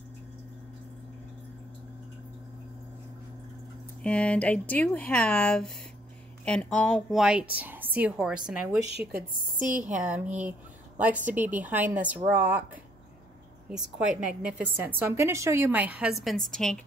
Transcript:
And I do have an all-white seahorse, and I wish you could see him. He likes to be behind this rock. He's quite magnificent. So I'm going to show you my husband's tank.